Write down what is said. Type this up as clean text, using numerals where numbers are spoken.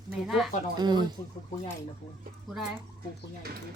แม่น่ะ ผู้ก็น้อยเลย ผู้ใหญ่นะผู้ ผู้ใด ผู้ใหญ่ผู้